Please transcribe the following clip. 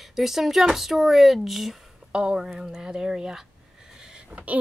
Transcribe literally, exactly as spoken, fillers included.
There's some jump storage all around that area.